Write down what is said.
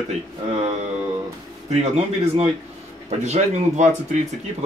Этой 3 в одном белизной, подержать минут 20-30 и потом.